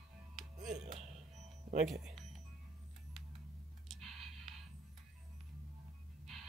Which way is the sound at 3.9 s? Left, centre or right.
Centre.